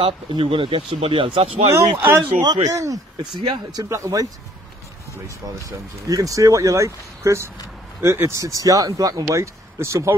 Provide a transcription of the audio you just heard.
And you're going to get somebody else. That's why we've come so quick. It's here. It's in black and white. Police by the sounds of it. You can say what you like, Chris. It's here in black and white. There's some.